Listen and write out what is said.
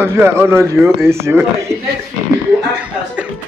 Of you are honor the OAC. The next film you go act as.